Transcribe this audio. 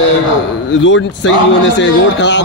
Road सही नहीं होने से, रोड ख़राब।